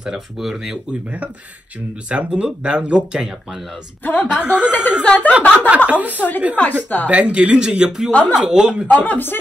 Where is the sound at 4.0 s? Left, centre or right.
Left.